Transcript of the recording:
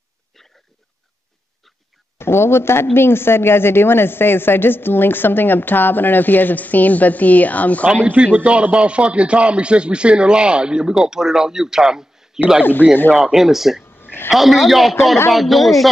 Well, with that being said, guys, I do want to say, so I just linked something up top. I don't know if you guys have seen, but the How many people thought about fucking Tommie since we seen her live? Yeah, we're going to put it on you, Tommie. You like to be in here all innocent. How many of y'all thought about doing something?